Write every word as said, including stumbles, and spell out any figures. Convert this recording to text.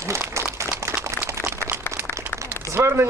Звернення.